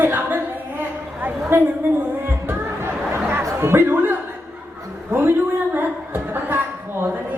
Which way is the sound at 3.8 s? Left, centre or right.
Right.